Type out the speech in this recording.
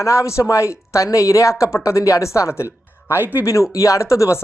അനാവശ്യമായി തന്നെ ഇരയാക്കപ്പെട്ടതിന്റെ അടിസ്ഥാനത്തിൽ IP Binu ഈ അടുത്ത ദിവസം